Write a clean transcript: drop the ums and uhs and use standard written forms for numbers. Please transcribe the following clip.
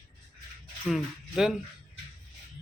Then.